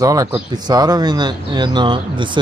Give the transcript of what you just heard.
Dole kod Pisarovine, jedno